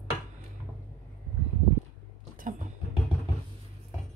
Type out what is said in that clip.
Tamam.